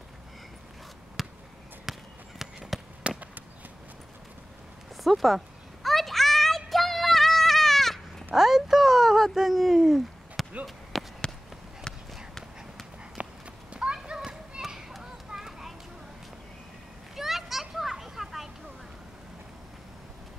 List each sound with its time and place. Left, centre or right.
1.2 s basketball bounce: centre
1.9 s a sound: centre
3.0 s basketball bounce: right
5.0 s children playing: centre
8.4 s a sound: centre
13.2 s horse: right
13.9 s children playing: centre
14.9 s a sound: centre
17.1 s children playing: centre